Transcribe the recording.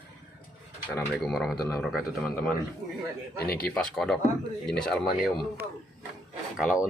Assalamualaikum warahmatullahi wabarakatuh teman-teman. Ini kipas kodok jenis aluminium. Kalau